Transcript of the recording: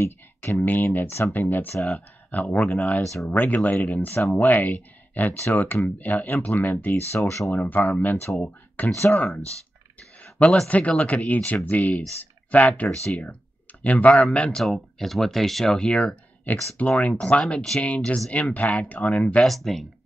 Can mean that something that's organized or regulated in some way, so it can implement these social and environmental concerns. But let's take a look at each of these factors here. Environmental is what they show here, exploring climate change's impact on investing.